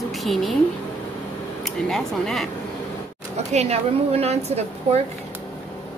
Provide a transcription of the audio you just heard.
Zucchini, and that's on that. Okay, now we're moving on to the pork.